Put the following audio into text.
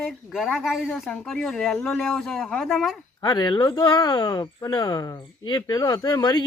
એક ગરાક આવ્યું છે, શંકરીયો રેલ્લો લેવો છે હવે તમારે? હા, રેલો તો હા, પણ એ પેલો હતો એ મરી.